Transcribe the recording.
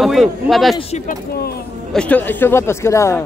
Un peu. Ouais, bah, Non, mais je suis pas trop. Je te vois parce que là.